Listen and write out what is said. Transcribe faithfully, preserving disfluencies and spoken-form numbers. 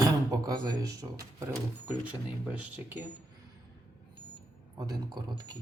Показує, що прилад включений без чеки. Один короткий.